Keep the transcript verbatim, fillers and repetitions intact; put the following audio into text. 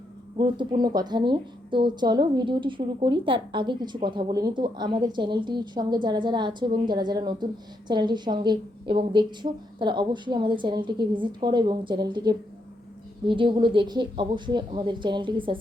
গুরুত্বপূর্ণ কথা নিয়ে। তো চলো ভিডিওটি শুরু করি, তার আগে কিছু কথা বলে নিই। তো আমাদের চ্যানেলটির সঙ্গে যারা যারা আছো এবং যারা যারা নতুন চ্যানেলটির সঙ্গে এবং দেখছো, তারা অবশ্যই আমাদের চ্যানেলটিকে ভিজিট করো এবং চ্যানেলটিকে ভিডিওগুলো দেখে অবশ্যই আমাদের চ্যানেলটিকে।